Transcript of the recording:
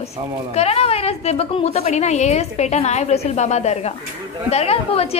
Corona virus దెబ్బకు మూతపడిన ఏఎస్పేట నాయబ్ రసూల్ బాబా దర్గా. దర్గాకు వచ్చే